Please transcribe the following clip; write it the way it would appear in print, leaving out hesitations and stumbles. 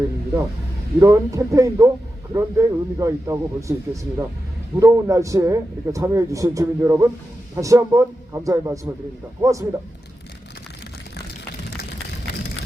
입니다. 이런 캠페인도 그런 데 의미가 있다고 볼 수 있겠습니다. 무더운 날씨에 이렇게 참여해 주신 주민 여러분 다시 한번 감사의 말씀을 드립니다. 고맙습니다.